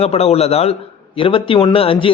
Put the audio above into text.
வழங்கப்பட உள்ளதால் 21/5.